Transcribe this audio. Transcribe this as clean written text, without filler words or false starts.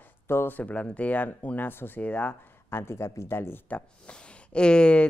Todos se plantean una sociedad anticapitalista.